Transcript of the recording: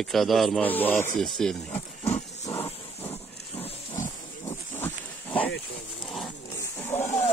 Kadar mar baci je silni.